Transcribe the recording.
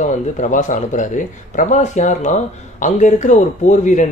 வந்து பிரபாஸ் அனுப்புறாரு. பிரபாஸ் யாருன்னா அங்கே இருக்கிற ஒரு போர் வீரன்.